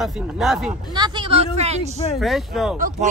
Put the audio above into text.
Nothing, nothing. Nothing about French. French, no. Okay.